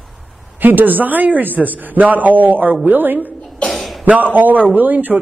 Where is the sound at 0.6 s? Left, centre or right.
Right.